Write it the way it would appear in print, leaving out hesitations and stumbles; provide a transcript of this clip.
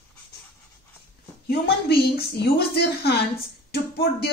Human beings use their hands to put their